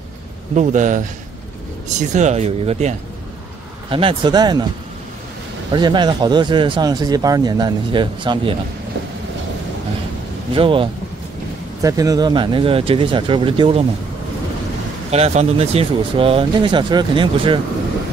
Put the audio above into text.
路的西侧有一个店，还卖磁带呢，而且卖的好多是上个世纪80年代那些商品啊。哎，你说我在拼多多买那个折叠小车不是丢了吗？后来房东的亲属说，那个小车肯定不是。